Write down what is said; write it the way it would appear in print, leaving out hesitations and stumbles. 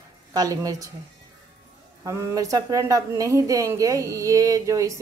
काली मिर्च है। हम मिर्चा फ्रेंड अब नहीं देंगे, ये जो इस।